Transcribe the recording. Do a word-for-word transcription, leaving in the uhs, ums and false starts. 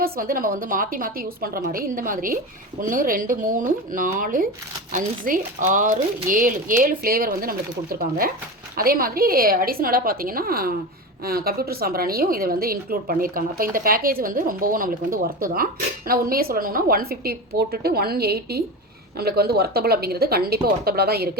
வந்து நம்ம வந்து மாற்றி மாற்றி யூஸ் பண்ணுற மாதிரி இந்த மாதிரி ஒன்று, ரெண்டு, மூணு, நாலு, அஞ்சு, ஆறு, ஏழு, ஏழு ஃப்ளேவர் வந்து நம்மளுக்கு கொடுத்துருக்காங்க. அதே மாதிரி அடிஷ்னலாக பார்த்தீங்கன்னா கம்ப்யூட்டர் சாம்பிராணியும் இதை வந்து இன்க்ளூட் பண்ணியிருக்காங்க. அப்போ இந்த பேக்கேஜ் வந்து ரொம்பவும் நம்மளுக்கு வந்து ஒர்த்து தான். ஆனால் உண்மையை சொல்லணும்னா ஒன் ஃபிஃப்டி போட்டுட்டு ஒன் எயிட்டி நம்மளுக்கு வந்து ஒர்த்தபிள் அப்படிங்கிறது கண்டிப்பாக ஒர்த்தபிளாக தான் இருக்குது.